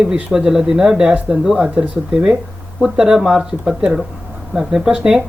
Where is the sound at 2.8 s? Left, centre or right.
Centre.